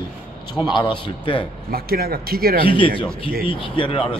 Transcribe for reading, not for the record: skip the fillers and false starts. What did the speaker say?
처음 알았을 때 마키나가 기계라는 기계죠. 이야기죠. 예. 이 기계를 알았을.